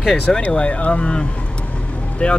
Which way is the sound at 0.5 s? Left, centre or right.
Left.